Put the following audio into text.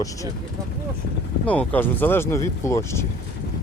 Яка площа? Ну, кажу, залежно від площі.